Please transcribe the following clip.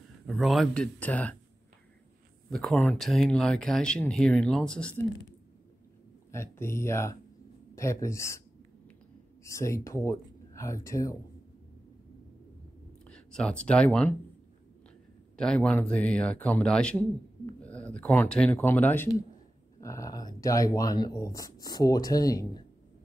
Arrived at the quarantine location here in Launceston at the Peppers Seaport Hotel. So it's day one of the accommodation, the quarantine accommodation, day one of 14.